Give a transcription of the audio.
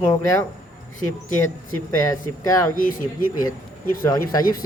6แล้ว 17 18 19 20 21 22 23 24